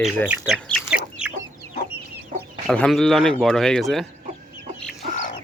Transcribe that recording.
এই যে একটা, আলহামদুলিল্লাহ অনেক বড় হয়ে গেছে।